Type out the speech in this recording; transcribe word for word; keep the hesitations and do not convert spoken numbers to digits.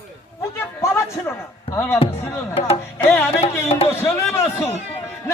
বুকে বাবা ছিল না। আমার বাবা ছিল না। এ আমি কি ইন্দ্রসেনের বাসু?